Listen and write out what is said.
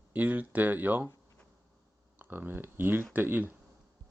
1일 때 0, 그 다음에 2일 때 1.